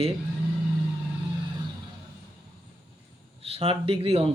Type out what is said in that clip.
60 degree.